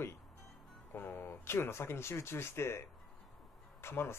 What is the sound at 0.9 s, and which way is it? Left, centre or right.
Speech, left.